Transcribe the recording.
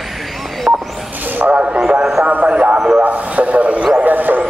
好啦，時間3分20秒啦，順序名字係14。